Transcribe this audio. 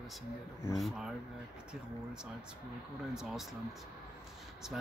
Es hingeht, ob nach Vorarlberg, Tirol, Salzburg oder ins Ausland. Das